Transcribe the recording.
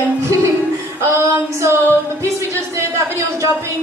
So the piece we just did, that video is dropping.